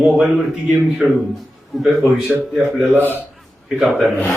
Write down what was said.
मोबाईलवरती गेम खेळून कुठे भविष्यात ते आपल्याला हे करता येणार नाही.